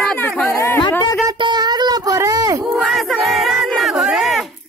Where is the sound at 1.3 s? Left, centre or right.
Right.